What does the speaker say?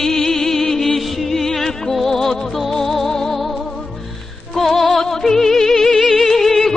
쉴 곳도 꽃 피고.